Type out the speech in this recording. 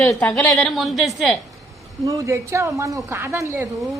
తగ్గలేదని ముందు తెస్తే. నువ్వు తెచ్చావమ్మా, నువ్వు కాదని లేదు.